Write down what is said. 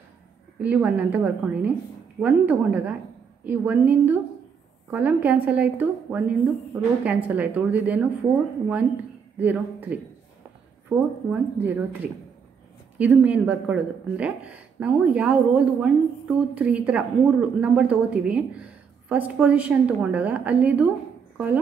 ಇಲ್ಲಿ 1 ಅಂತ ಬರ್ಕೊಂಡಿನಿ. 1 ತೊಗೊಂಡಾಗ ಈ 1ಇಂದು ಕಾಲಮ್ ಕ್ಯಾನ್ಸಲ್ ಆಯಿತು, 1ಇಂದು ರೋ ಕ್ಯಾನ್ಸಲ್ ಆಯಿತು, ಉಳಿದಿದ್ದೇನು 4 1 0 3, 4 1 0 3. ಇದು ಮೇನ್ ಬರ್ಕೊಳ್ಳೋದು. ಅಂದರೆ ನಾವು ಯಾವ ರೋಲ್ದು 1 2 3 ಈ ಥರ 3 ನಂಬರ್ ತೊಗೋತೀವಿ. ಫಸ್ಟ್ ಪೊಸಿಷನ್ ತೊಗೊಂಡಾಗ ಅಲ್ಲಿದು ಕಾಲಮ್.